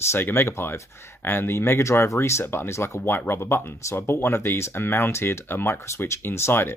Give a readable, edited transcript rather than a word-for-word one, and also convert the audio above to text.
Sega Mega Pive, and the Mega Drive reset button is like a white rubber button. So I bought one of these and mounted a microswitch inside it.